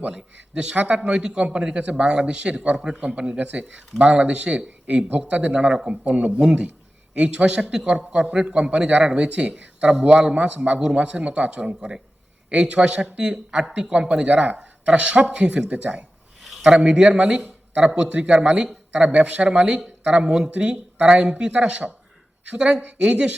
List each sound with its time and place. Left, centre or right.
0.1 s a man's voice: centre
3.3 s a man's voice: right
16.8 s a man's voice: centre